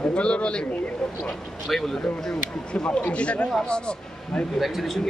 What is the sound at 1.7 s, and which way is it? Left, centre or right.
Speech, centre.